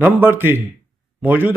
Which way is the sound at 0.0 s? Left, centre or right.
Right.